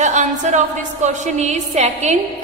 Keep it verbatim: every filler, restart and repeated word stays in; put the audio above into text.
The answer of this question is second.